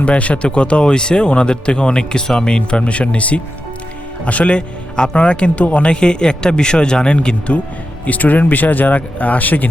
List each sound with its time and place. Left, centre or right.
0.0 s speech: left
8.0 s speech: left